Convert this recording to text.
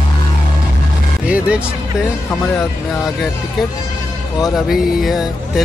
ये देख सकते हैं हमारे हाथ में आ गया टिकट और अभी ये।